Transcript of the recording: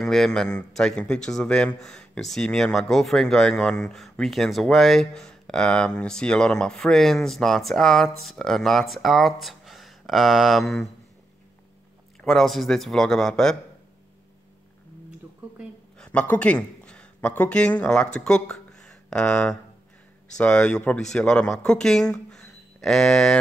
Them and taking pictures of them. You'll see me and my girlfriend going on weekends away. You'll see a lot of my friends, nights out. What else is there to vlog about, babe? The cooking. My cooking. My cooking. I like to cook. So you'll probably see a lot of my cooking. And